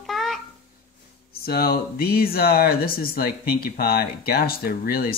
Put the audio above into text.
So this is like Pinkie Pie. Gosh, they're really